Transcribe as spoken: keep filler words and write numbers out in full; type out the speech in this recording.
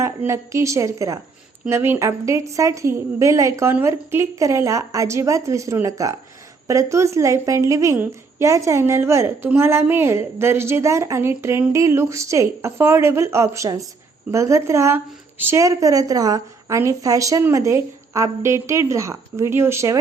नक्की शेअर करा. नवीन अपडेटसाठी बेल आयकॉनवर क्लिक करायला अजिबात विसरू नका. प्रतूज life and living या चॅनलवर तुम्हाला मिळेल दर्जेदार आणि ट्रेंडी लुक्सचे अफोर्डेबल ऑप्शन्स. बघत राहा, शेअर करत राहा आणि फॅशनमध्ये अपडेटेड राहा. व्हिडिओ शेवट.